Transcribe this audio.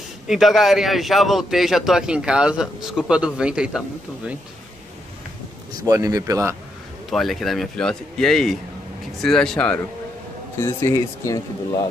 Então, galerinha, já voltei, já tô aqui em casa. Desculpa do vento aí, tá muito vento. Vocês podem ver pela toalha aqui da minha filhota. E aí, o que que vocês acharam? Fiz esse risquinho aqui do lado.